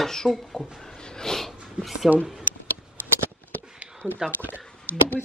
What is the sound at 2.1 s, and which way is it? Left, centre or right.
Speech, centre.